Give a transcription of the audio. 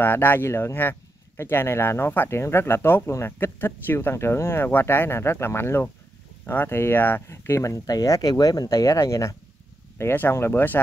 Là đa vi lượng ha. Cái chai này là nó phát triển rất là tốt luôn nè, kích thích siêu tăng trưởng hoa trái nè, rất là mạnh luôn. Đó thì khi mình tỉa cây quế mình tỉa ra vậy nè, tỉa xong là bữa sau.